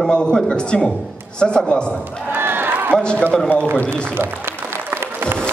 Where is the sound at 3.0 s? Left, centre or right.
Centre.